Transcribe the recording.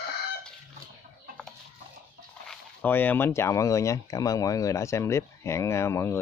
Thôi mến chào mọi người nha, cảm ơn mọi người đã xem clip, hẹn mọi người.